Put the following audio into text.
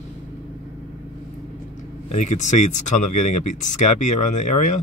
And you can see it's kind of getting a bit scabby around the area.